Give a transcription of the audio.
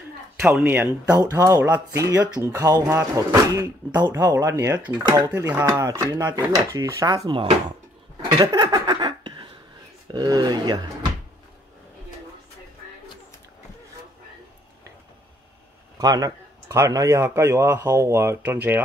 Thaum niam ntaug dhau los txiv yuav tsum nkhaus ho thaum txiv ntaug dhau los niam yuav tsum nkhaus thiaj li ho, tsis no ces wb tsis sab xwb mos. Yog. Qhov no yog koj yuav hau uas rau ntses.